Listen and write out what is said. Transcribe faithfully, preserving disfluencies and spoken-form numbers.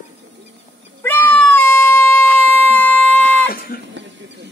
Parade!